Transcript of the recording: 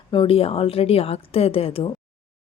ನೋಡಿ, ಆಲ್ರೆಡಿ ಆಗ್ತಾ ಇದೆ ಅದು.